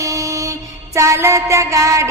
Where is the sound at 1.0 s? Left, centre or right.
Right.